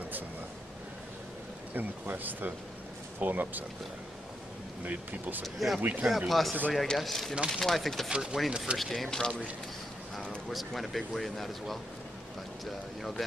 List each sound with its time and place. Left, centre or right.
1.8 s speech: right
4.8 s speech: right
5.4 s speech: centre
5.8 s speech: right
6.0 s speech: centre
8.1 s speech: centre
8.7 s speech: centre
10.5 s speech: centre